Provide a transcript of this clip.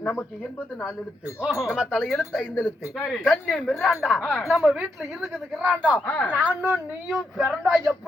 நமக்கு 84 எழுத்து, நம்ம தலையெழுத்து 5 எழுத்து. கண்ணே மிராண்டா, நம்ம வீட்டுல இருக்குது கிராண்டா, நானும் நீயும் பிறண்டா. எப்படி?